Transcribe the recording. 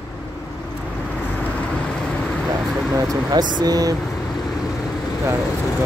در خدمتتون هستیم در.